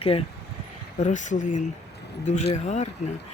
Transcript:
Рослин дуже гарна.